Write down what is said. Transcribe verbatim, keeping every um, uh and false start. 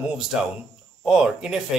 Moves down, or in effect